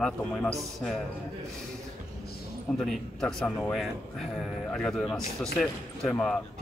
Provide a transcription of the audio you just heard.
なと思います。本当にたくさんの応援、ありがとうございます。そして富山。